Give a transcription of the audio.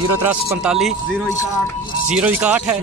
0345 061 061 है।